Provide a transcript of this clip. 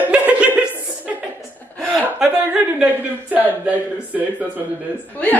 -6. I thought you were going to do -10, -6, that's what it is. Well, yeah,